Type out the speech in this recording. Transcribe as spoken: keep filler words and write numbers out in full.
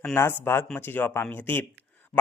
નાસભાગ મચી જવા પામી હતી.